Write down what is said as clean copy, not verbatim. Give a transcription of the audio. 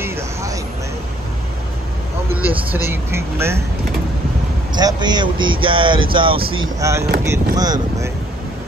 The hype, man. Don't be listening to these people, man. Tap in with these guys that y'all see out here getting money, man.